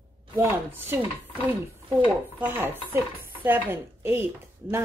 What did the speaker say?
1, 2, 3, 4, 5, 6, 7, 8, 9.